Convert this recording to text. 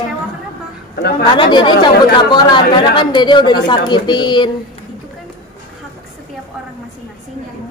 Kenapa? Karena Dede cabut laporan, karena kan Dede udah disakitin. Itu kan hak setiap orang masing-masing ya.